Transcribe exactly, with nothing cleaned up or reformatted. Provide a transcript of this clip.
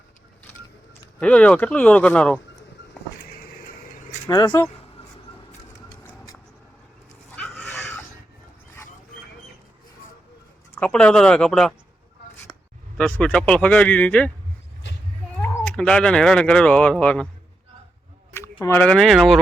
યો યો કેટલું યોર કરનારો ને શું? કપડા હતા તારા કપડા. રસકું ચપ્પલ ફગાવી દીધી નીચે. દાદાને હેરાન કરેલો હવાર હવારના. અમારા કને નવો.